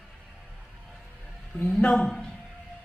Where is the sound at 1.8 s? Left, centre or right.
Centre.